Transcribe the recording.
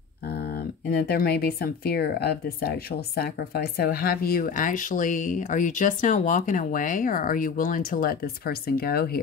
And that there may be some fear of this actual sacrifice. So are you just now walking away, or are you willing to let this person go here?